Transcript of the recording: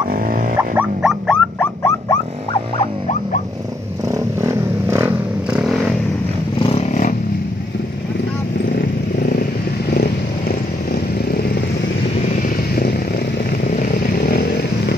(no speech)